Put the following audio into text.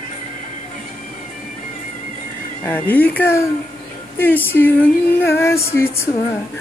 啊，你讲你是阮，我是娶。